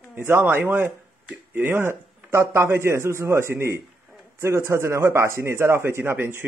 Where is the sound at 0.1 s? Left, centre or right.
Right.